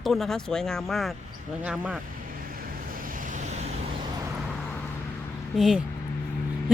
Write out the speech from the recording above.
ต้นนะคะ สวยงามมาก สวยงามมาก นี่